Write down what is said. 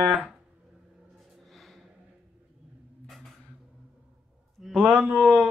Plano.